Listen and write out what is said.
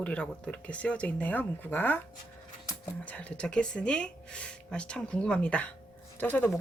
이라고 또 이렇게 쓰여져 있네요. 문구가. 잘 도착했으니 맛이 참 궁금합니다. 쪄서도.